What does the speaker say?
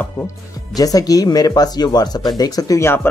आपको जैसा कि मेरे पास ये व्हाट्सएप है, देख सकते हो यहाँ पर।